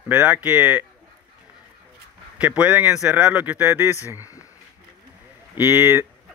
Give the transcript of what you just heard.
¿Verdad? Que pueden encerrar lo que ustedes dicen. Y